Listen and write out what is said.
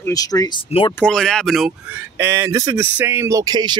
Street, North Portland Avenue, and this is the same location.